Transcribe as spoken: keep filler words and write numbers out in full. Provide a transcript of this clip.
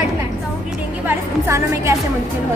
कि dengue virus इंसानों में कैसे मुंतकिल होता।